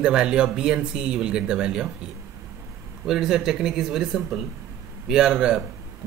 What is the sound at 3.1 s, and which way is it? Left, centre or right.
Speech, centre.